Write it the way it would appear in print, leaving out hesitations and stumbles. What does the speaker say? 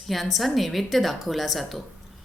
यांचा नैवेद्य दाखवला जातो.